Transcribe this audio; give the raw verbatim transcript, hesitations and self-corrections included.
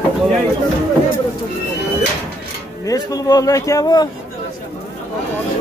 Nechi pul bo'ldi aka bu?